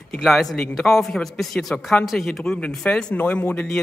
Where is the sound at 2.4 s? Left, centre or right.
Centre.